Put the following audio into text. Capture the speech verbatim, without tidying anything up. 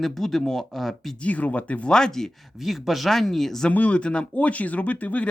Не будемо е, підігрувати владі в їх бажанні замилити нам очі і зробити вигляд.